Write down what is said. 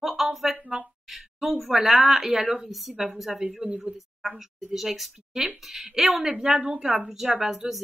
en vêtements. Donc voilà, et alors ici, vous avez vu au niveau des épargnes, je vous ai déjà expliqué. Et on est bien donc à un budget à base de